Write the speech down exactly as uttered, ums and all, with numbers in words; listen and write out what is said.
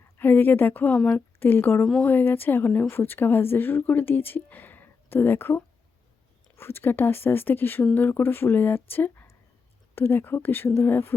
আর এদিকে দেখো আমার তেল গরমও হয়ে গেছে, এখন আমি ফুচকা ভাজতে শুরু করে দিয়েছি। তো দেখো ফুচকাটা আস্তে আস্তে কি সুন্দর করে ফুলে যাচ্ছে। তো দেখো কি সুন্দরভাবে।